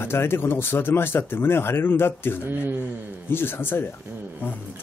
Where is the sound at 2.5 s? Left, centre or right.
Right.